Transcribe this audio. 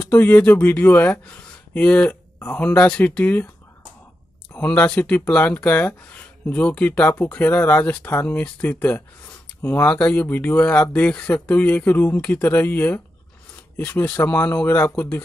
दोस्तों ये जो वीडियो है ये Honda city plant का है, जो कि टापूखेड़ा राजस्थान में स्थित है। वहाँ का ये वीडियो है। आप देख सकते हो ये एक रूम की तरह ही है, इसमें सामान वगैरह आपको दिख।